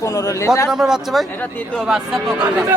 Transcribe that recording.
15 litre. কত নম্বর বাচ্চা ভাই? এটা দ্বিতীয় বাচ্চা, প্রথম বাচ্চা।